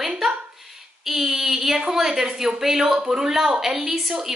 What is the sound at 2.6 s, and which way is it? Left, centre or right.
Speech, centre.